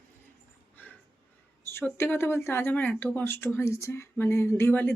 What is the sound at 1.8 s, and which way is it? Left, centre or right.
Speech, left.